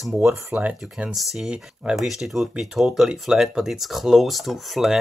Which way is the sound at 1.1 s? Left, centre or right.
Centre.